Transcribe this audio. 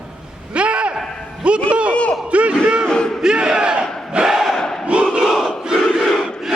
Ne mutlu Türk'üm diyene.